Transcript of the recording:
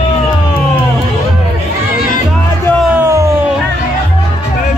¡Feliz año!